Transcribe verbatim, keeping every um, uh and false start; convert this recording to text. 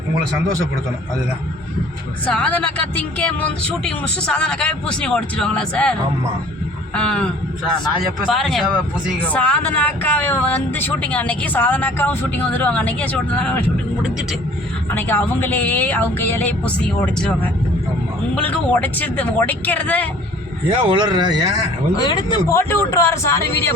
உங்களை சந்தோஷப்படுத்தணும், அதுதான். சாதனாக்கா திங்கே வந்து ஷூட்டிங் முடிச்சுட்டு சாதனாக்காவே பூசணி உடைச்சிடுவாங்களா சார்? ஆமாம். ஆ. சார், நான் எப்போ பாருங்க, பூசிங்க? சாதனாக்காவை வந்து ஷூட்டிங் அன்னைக்கு சாதனாக்காவும் ஷூட்டிங் வந்துடுவாங்க. அன்னைக்கு ஷூட்டிங் ஷூட்டிங் முடிஞ்சிட்டு அன்னைக்கு அவங்களே அவங்க கையாலே பூசணிக்காய் உடைச்சிருவாங்க. ஆமாம். உங்களுக்கு உடைச்சது உடைக்கிறத ஏன் உளர்ற? ஏன் வந்து எடுத்து போட்டு விட்டுருவாரு சார் வீடியோ.